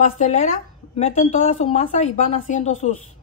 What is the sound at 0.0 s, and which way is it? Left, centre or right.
Speech, left.